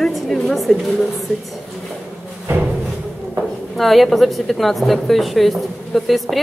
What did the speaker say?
У нас 11. А, я по записи 15. Кто еще есть? Кто-то из прессы?